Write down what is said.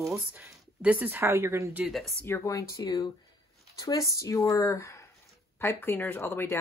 This is how you're going to do this. You're going to twist your pipe cleaners all the way down.